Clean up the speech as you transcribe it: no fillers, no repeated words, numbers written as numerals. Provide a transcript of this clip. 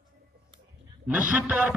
निश्चित तौर।